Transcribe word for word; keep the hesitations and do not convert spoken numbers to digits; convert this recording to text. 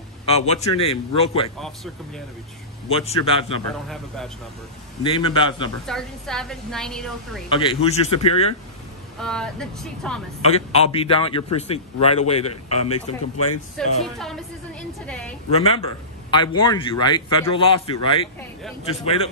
Uh, what's your name, real quick? Officer Komljenovic. What's your badge number? I don't have a badge number. Name and badge number. Sergeant Savage, nine eight oh three. Okay, who's your superior? Uh, the Chief Thomas. Okay, I'll be down at your precinct right away to uh, make some Okay. complaints. uh, So Chief Thomas isn't in today. Remember, I warned you, right? Federal Yes. lawsuit, right? Okay, thank you. Just wait.